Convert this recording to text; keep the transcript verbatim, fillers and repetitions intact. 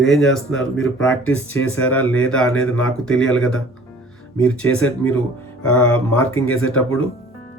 ఏం చేస్తున్నారు, మీరు ప్రాక్టీస్ చేశారా లేదా అనేది నాకు తెలియాలి కదా. మీరు చేసే మీరు మార్కింగ్ వేసేటప్పుడు.